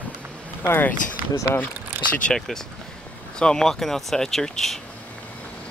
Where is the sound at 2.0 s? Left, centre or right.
Left.